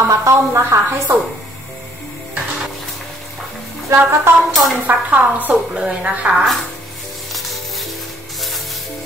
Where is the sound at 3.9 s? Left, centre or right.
Right.